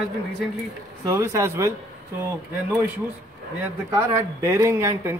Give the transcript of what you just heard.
Has been recently serviced as well, so there are no issues. The car had bearing and tension.